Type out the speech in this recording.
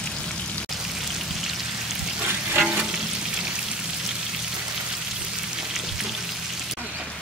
(no speech)